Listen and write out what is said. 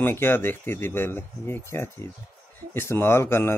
मैं क्या देखती थी पहले, ये क्या चीज़ है, इस्तेमाल करना।